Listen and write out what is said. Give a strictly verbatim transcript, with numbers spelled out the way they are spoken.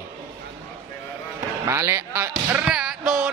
បាទ លែរ៉ាដូ។